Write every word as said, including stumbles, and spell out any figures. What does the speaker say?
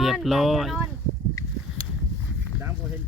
เรียบร้อย ตามก็เห็น.